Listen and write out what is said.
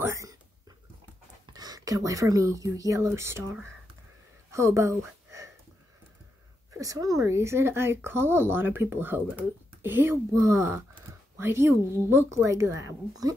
Get away from me, you yellow star. Hobo. For some reason, I call a lot of people hobos. Ew. Why do you look like that? What?